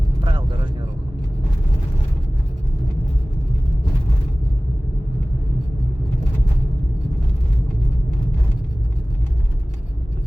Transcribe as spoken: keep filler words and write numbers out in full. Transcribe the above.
Правил дорожнього руху.